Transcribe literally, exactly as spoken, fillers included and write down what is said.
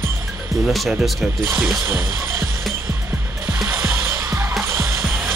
Lunar Shadow's characteristic as well.